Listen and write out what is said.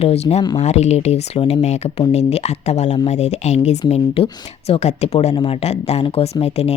రోజున మా రిలేటివ్స్లోనే మేకప్ ఉండింది. అత్త వాళ్ళ అమ్మాయిది అయితే ఎంగేజ్మెంట్. సో కత్తిపూడి అనమాట. దానికోసం అయితే నేను.